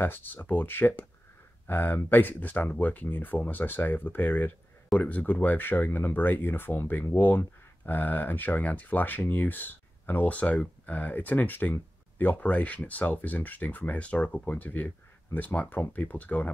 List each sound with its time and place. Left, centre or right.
0.0 s speech: left